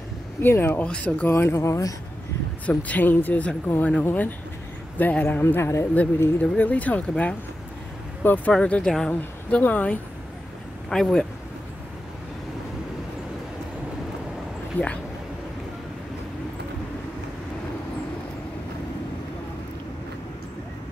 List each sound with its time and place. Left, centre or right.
0.4 s speech: left
0.8 s speech: centre
1.3 s speech: left
2.6 s speech: centre
5.4 s speech: left
6.4 s speech: centre
8.5 s speech: centre
9.6 s speech: centre
10.9 s speech: centre
14.8 s speech: left